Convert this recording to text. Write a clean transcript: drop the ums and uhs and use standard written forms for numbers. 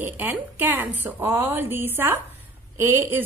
Can. So all these are, A is